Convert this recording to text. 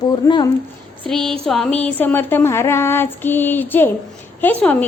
पूर्ण. श्री स्वामी समर्थ महाराज की जय. हे स्वामी.